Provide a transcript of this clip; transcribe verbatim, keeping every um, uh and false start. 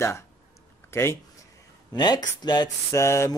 Okay. Next, let's uh,